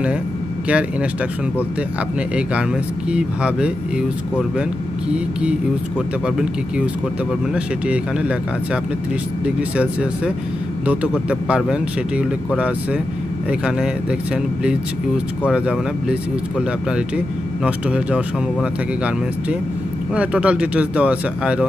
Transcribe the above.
Care instruction বলতে আপনি এই গার্মেন্টস কীভাবে ইউজ করবেন, কি কি ইউজ করতে পারবেন, কি কি ইউজ করতে পারবেন না, সেটি এখানে লেখা আছে। আপনি 30 ডিগ্রি সেলসিয়াসে ধৌত করতে পারবেন, সেটি উল্লেখ করা আছে। এখানে দেখছেন ব্লিচ ইউজ করা যাবে না, ব্লিচ ইউজ করলে আপনার এটি নষ্ট হয়ে যাওয়ার সম্ভাবনা থাকে গার্মেন্টসটি। মানে টোটাল ডিটেলস দেওয়া আছে। আয়রন।